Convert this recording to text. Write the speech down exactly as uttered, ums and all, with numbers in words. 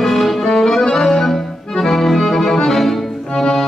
(no speech)